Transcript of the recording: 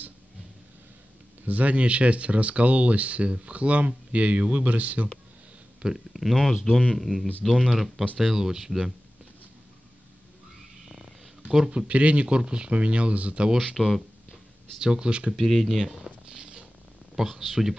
Задняя часть раскололась в хлам, я ее выбросил, но с донора поставил вот сюда. Передний корпус поменял из-за того, что стеклышко переднее, судя